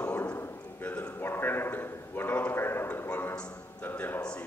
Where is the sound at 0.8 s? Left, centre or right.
Centre.